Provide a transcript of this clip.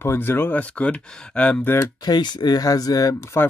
That's good. The case, it has 5.